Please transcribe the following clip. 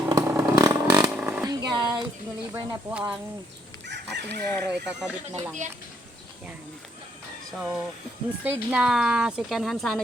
Yan guys, deliver na po ang ating yero. Ikakabit na lang. Yan. So, instead na second hand sana.